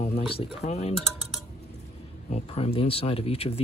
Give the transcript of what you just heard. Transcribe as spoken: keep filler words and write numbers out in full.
All nicely primed. We'll prime the inside of each of these.